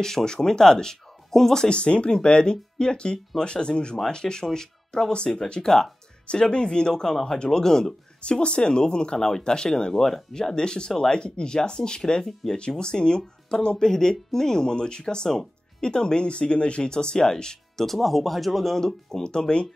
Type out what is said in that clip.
Questões comentadas, como vocês sempre pedem, e aqui nós trazemos mais questões para você praticar. Seja bem-vindo ao canal Radiologando. Se você é novo no canal e está chegando agora, já deixa o seu like e já se inscreve e ativa o sininho para não perder nenhuma notificação. E também nos siga nas redes sociais, tanto no @radiologando, como também